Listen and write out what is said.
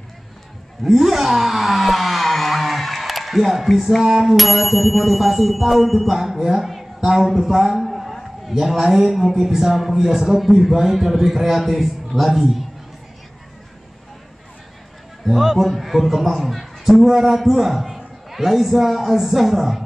Iya. Ya, bisa membuat jadi motivasi tahun depan ya. Tahun depan yang lain mungkin bisa menghias lebih baik dan lebih kreatif lagi. Ya, pun Kemang juara 2 Laiza Az-Zahra.